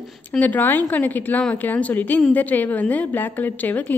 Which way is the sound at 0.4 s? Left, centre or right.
Left.